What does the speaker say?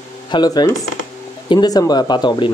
Hello friends, இந்த some பார்த்தோம் அப்படின்னா.